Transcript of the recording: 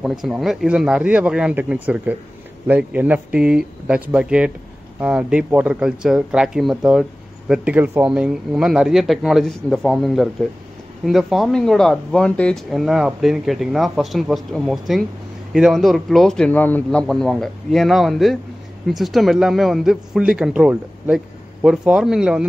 சொல்லுவாங்க. இதில் நிறைய வகையான டெக்னிக்ஸ் இருக்குது. Like NFT, Dutch bucket, deep water culture, Kratky method, vertical farming, இந்த மாதிரி நிறைய டெக்னாலஜிஸ் இந்த ஃபார்மிங்கில் இருக்குது. இந்த ஃபார்மிங்கோட அட்வான்டேஜ் என்ன அப்படின்னு கேட்டிங்கன்னா, first and first most thing, இதை வந்து ஒரு க்ளோஸ்ட் என்வாயன்மெண்ட்லாம் பண்ணுவாங்க. ஏன்னா வந்து இந்த சிஸ்டம் எல்லாமே வந்து fully controlled. Like ஒரு ஃபார்மிங்கில் வந்து